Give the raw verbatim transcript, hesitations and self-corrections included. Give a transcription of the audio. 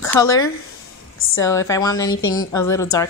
Color. So if I want anything a little dark.